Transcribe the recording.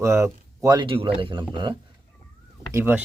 কোয়ালিটিগুলো দেখেন আপনারা। এই পাশে।